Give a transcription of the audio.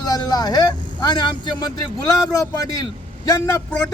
झालेला आहे आणि आमचे मंत्री गुलाबराव पाटील यांना.